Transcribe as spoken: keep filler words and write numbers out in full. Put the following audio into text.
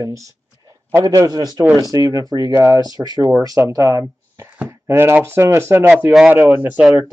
I'll get those in the store this evening for you guys for sure sometime. And then I'll send, send off the auto and this other thing.